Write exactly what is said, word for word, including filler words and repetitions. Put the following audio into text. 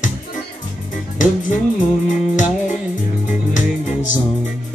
But the moonlight lingers on.